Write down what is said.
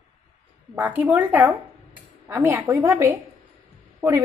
বাকি বলটাও আমি একইভাবে।